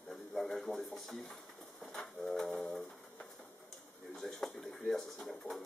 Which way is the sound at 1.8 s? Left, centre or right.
Centre.